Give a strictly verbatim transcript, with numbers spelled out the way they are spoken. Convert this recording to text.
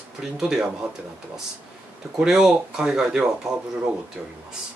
プリントでヤマハってなってます。でこれを海外ではパープルロゴって呼びます。